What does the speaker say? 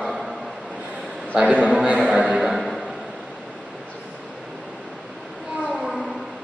Bài tin mừng hôm nay là bài gì bạn?